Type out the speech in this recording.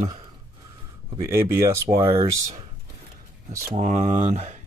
Will be ABS wires. This one.